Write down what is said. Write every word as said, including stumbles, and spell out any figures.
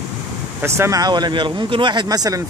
فاستمع ولم يلغو. ممكن واحد مثلا.